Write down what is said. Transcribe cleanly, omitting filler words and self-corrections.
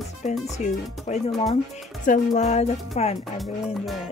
Participants who played along. It's a lot of fun. I really enjoy it.